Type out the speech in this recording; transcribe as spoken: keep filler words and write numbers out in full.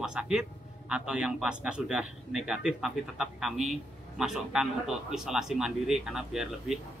Rumah sakit atau yang pasca sudah negatif tapi tetap kami masukkan untuk isolasi mandiri karena biar lebih.